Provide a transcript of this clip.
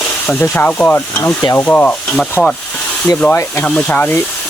ตอนเช้าๆก็น้องแจ๋วก็มาทอดเรียบร้อยนะครับ เมื่อเช้านี้